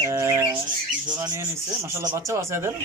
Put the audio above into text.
জোড়া নিয়ে নিচ্ছে মাশাআল্লাহ, বাচ্চাও আছে এদের।